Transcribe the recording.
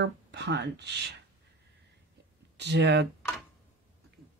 Punch to